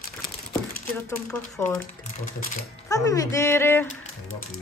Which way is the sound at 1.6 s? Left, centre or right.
Centre.